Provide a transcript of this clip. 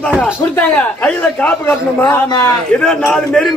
கொடுத்தாங்க. கையில காப்பு கட்டணுமா? ஆமா. ஏதோ 4 மாரி.